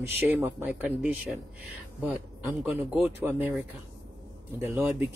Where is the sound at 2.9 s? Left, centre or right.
Centre.